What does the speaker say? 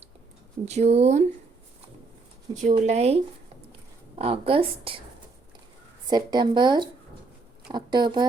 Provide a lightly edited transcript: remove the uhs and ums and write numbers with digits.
June, July, August, September, October.